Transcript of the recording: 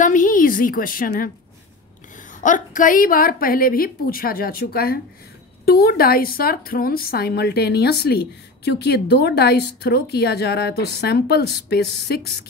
एकदम ही easy question है और कई बार पहले भी पूछा जा चुका है। Two dice are thrown simultaneously, क्योंकि दो डाइस थ्रो किया जा रहा है तो सैंपल स्पेस 6।